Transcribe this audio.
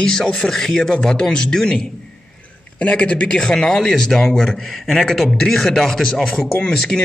Nie sal vergewe wat ons doen nie. En ek het 'n bietjie gaan nalees daaroor en ek het op drie gedagtes afgekom. Miskien.